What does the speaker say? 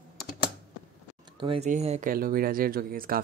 तो गाइस ये है एक aloe vera gel जो कि काफ़ी।